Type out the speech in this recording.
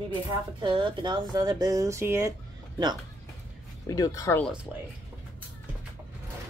Maybe a half a cup and all this other bullshit. No. We do it Carla's way.